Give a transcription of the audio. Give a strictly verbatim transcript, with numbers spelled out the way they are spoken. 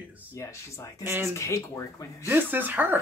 Yeah, she's like, this and is cake work, man. This is her.